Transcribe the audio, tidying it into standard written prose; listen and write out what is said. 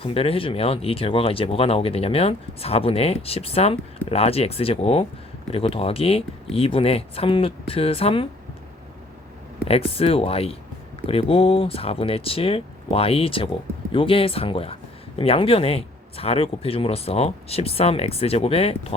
분배를 해주면 이 결과가 이제 뭐가 나오게 되냐면 4분의 13 large x제곱 그리고 더하기 2분의 3루트 3 xy 그리고 4분의 7 y제곱, 요게 4인 거야. 그럼 양변에 4를 곱해줌으로써 13x제곱에.